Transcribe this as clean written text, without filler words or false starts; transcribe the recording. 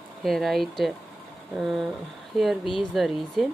Here write here V is the region.